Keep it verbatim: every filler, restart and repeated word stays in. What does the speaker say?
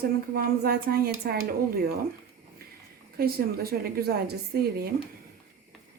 Kıvamı zaten yeterli oluyor. Kaşığımı da şöyle güzelce sıyırayım.